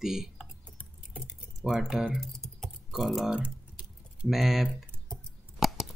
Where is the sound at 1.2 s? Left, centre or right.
Centre.